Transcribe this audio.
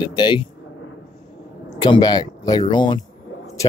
Today, come back later on.